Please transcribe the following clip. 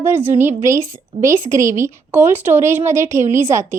जुनी base gravy cold स्टोरेजमध्ये ठेवली जाते.